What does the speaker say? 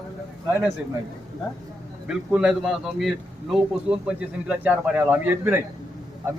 नाही नाही साहेब, नाही, बिलकुल नाही. तुम्हाला सांगतो, मी 9 पासून पंचायत समितीला चार बारे आलो. आम्ही येत बी नाही. आम्ही.